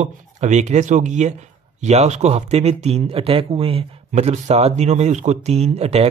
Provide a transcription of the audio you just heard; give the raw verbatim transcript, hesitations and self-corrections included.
अवेकनेस हो गई है, या उसको हफ्ते में तीन अटैक हुए हैं, मतलब सात दिनों में उसको तीन अटैक।